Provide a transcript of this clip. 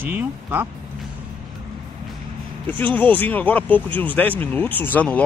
Tá? Eu fiz um voozinho agora há pouco de uns 10 minutos, usando o